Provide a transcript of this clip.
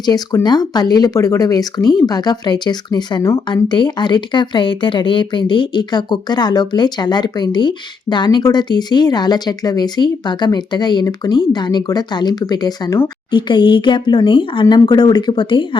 చేసుకున్న పల్లీల పొడి కూడా వేసుకుని బాగా ఫ్రై చేసుకునేసాను. అంతే, అరటికాయ ఫ్రై అయితే రెడీ అయిపోయింది. ఇక కుక్కర్ ఆ లోపలే చల్లారిపోయింది. దాన్ని కూడా తీసి రాళ్ళ చెట్లో వేసి బాగా మెత్తగా ఎనుపుకుని దానికి కూడా తాలింపు పెట్టేశాను. ఇక ఈ గ్యాప్లోనే అన్నం కూడా ఉడికిపోతే.